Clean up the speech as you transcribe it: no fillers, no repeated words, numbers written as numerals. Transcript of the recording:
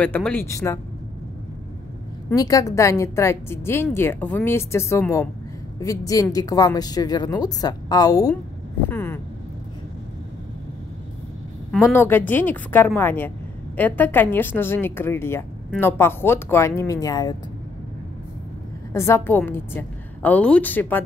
Этом лично. Никогда не тратьте деньги вместе с умом, ведь деньги к вам еще вернутся, а ум... Много денег в кармане – это, конечно же, не крылья, но походку они меняют. Запомните, лучший подарок.